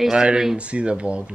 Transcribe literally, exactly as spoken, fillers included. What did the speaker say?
I didn't see the vlog.